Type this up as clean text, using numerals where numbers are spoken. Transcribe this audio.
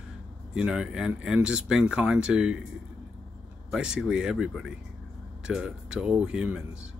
You know, and just being kind to basically everybody, to all humans.